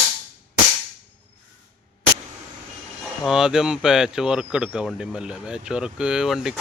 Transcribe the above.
ആദ്യം patch work എടുക്കുക വണ്ടിമല്ലേ. Patch work വണ്ടിക്ക്.